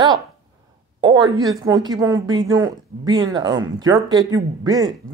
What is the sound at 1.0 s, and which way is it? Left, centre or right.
A woman's voice, centre.